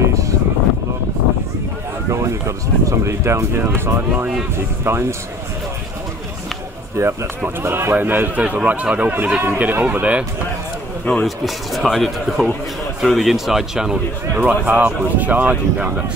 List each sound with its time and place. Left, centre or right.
0.0 s a sound: right
2.0 s a man's voice: right
7.0 s speech: right
7.9 s a man's voice: right
9.1 s a man's voice: right
11.2 s speech: centre
14.3 s speech: right